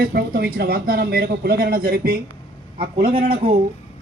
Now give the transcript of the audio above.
ప్రభుత్వం ఇచ్చిన వాగ్దానం మేరకు కులగణన జరిపి ఆ కులగణనకు